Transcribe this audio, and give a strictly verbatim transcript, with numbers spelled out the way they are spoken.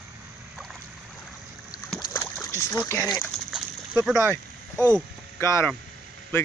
Just look at it. Flip or die. Oh, got him. Look.